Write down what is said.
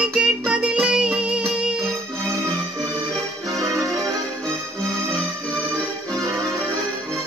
கேட்பதில்லை.